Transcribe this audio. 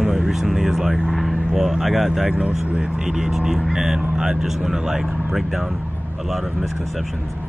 Recently is like, well, I got diagnosed with ADHD and I just want to like break down a lot of misconceptions.